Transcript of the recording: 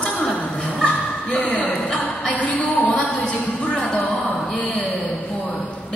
깜짝 놀랐는데요. 예. 아니, 그리고 워낙 또 이제 공부를 하던, 예, 뭐.